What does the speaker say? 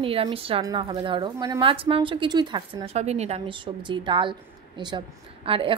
নিরামিষ রান্না হবে ধরো, মানে মাছ মাংস কিছুই থাকছে না, সবই নিরামিষ সবজি, ডাল এসব। আর।